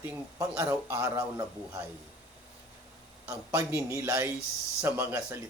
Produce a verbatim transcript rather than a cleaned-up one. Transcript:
Ating pang-araw-araw na buhay. Ang pagninilay sa mga salita.